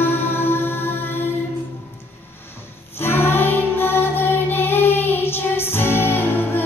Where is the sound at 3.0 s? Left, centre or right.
Left.